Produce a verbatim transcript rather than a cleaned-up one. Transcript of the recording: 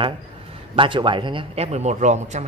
Đấy, ba triệu bảy thôi nhé. ép mười một Pro một trăm.